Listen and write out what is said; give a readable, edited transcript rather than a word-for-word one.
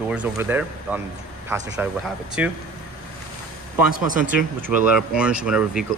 Doors over there on the passenger side will have it too. Blind spot sensor, which will light up orange whenever vehicle